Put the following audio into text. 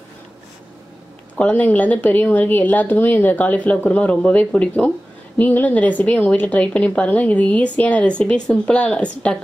குழந்தைங்கலேருந்து பெரியவங்க வரைக்கும் எல்லாத்துக்குமே இந்த காலிஃப்ளவர் குருமா ரொம்பவே பிடிக்கும். நீங்களும் இந்த ரெசிபியை உங்கள் வீட்டில் ட்ரை பண்ணி பாருங்கள். இது ஈஸியான ரெசிபி, சிம்பிளாக டக்கு.